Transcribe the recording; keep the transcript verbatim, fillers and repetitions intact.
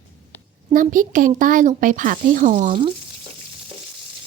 นำพริกแกงใต้ลงไปผัดให้หอม